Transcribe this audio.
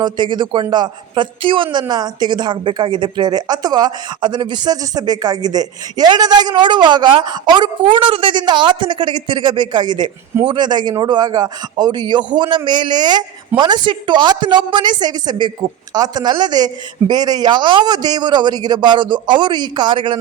ತೆಗೆದುಕೊಂಡ ಪ್ರತಿಯೊಂದನ್ನು ತೆಗೆದು ಹಾಕಬೇಕಾಗಿದೆ ಪ್ರಿಯರೇ, ಅಥವಾ ಅದನ್ನು ವಿಸರ್ಜಿಸಬೇಕಾಗಿದೆ. ಎರಡನೇದಾಗಿ ನೋಡುವಾಗ ಅವರು ಪೂರ್ಣ ಹೃದಯದಿಂದ ಆತನ ಕಡೆಗೆ ತಿರುಗಬೇಕಾಗಿದೆ. ಮೂರನೇದಾಗಿ ನೋಡುವಾಗ ಅವರು ಯೆಹೋವನ ಮೇಲೆ ಮನಸ್ಸಿಟ್ಟು ಆತನೊಬ್ಬನೇ ಸೇವಿಸಬೇಕು. ಆತನಲ್ಲದೆ ಬೇರೆ ಯಾವ ದೇವರು ಅವರಿಗಿರಬಾರದು. ಅವರು ಈ ಕಾರ್ಯಗಳನ್ನು.